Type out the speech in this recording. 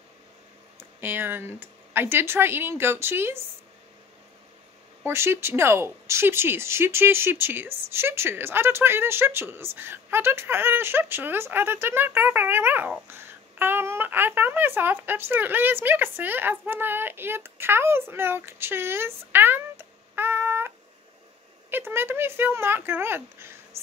And I did try eating goat cheese. Or sheep cheese. No, sheep cheese. Sheep cheese, sheep cheese. Sheep cheese. I did try eating sheep cheese. I did try eating sheep cheese, and it did not go very well. I found myself absolutely as mucusy as when I eat cow's milk cheese, and it made me feel not good.